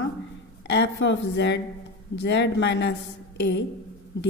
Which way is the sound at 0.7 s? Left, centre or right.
Left.